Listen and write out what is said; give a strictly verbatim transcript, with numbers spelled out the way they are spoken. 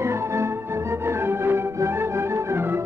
(no speech)